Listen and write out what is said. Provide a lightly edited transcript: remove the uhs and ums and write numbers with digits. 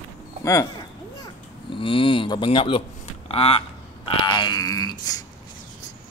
Nah. Bengap lu.